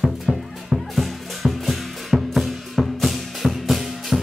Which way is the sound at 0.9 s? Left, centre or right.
Centre.